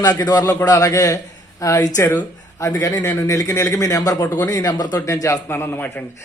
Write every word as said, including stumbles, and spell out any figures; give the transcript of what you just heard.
నాకు ఇదివరలో కూడా అలాగే ఆ, ఇచ్చారు. అందుకని నేను నెలికి నెలికి మీ నెంబర్ పట్టుకొని ఈ నెంబర్ తోటి నేను చేస్తున్నాను అన్నమాట అండి.